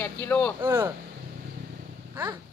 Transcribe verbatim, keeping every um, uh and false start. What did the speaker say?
ปดกิโล เออ ฮะ